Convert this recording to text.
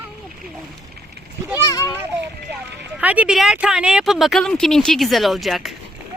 Bir de bununla da yapacağım. Hadi birer tane yapın bakalım kiminki güzel olacak.